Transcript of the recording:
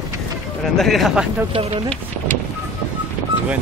Para andar grabando, cabrones. Y bueno.